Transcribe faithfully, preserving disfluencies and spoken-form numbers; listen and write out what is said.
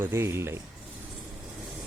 இல்லை.